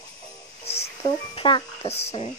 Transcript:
Still practicing.